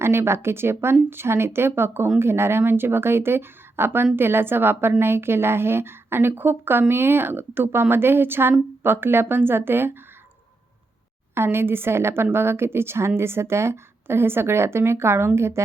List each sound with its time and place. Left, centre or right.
0.0 s a woman's voice: right
11.3 s a woman's voice: right